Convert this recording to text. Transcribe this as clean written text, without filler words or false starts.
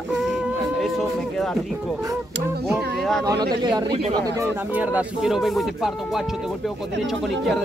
Sí, eso me queda rico. Vos quedate. No, no te queda rico, no te queda una mierda. Si quiero vengo y te parto, guacho, te golpeo con derecha o con izquierda.